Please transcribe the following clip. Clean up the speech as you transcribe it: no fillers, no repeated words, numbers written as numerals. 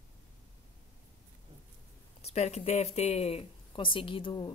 Espero que deve ter conseguido